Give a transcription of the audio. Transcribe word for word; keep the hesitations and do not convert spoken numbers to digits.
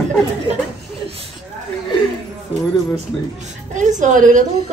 സോനു പ്രശ്നമായി. സോനുവിനെ നോക്കാം.